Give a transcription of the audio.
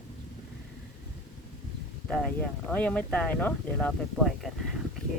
ตายยังอ๋อยังไม่ตายเนาะเดี๋ยวเราไปปล่อยกันโอเค